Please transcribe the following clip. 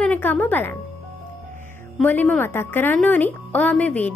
වෙනකම්ම බලන්න. මුලින්ම මතක් කරන්න ඕනි ඔයා මේ